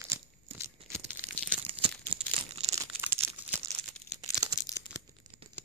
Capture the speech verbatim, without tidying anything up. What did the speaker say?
(no speech)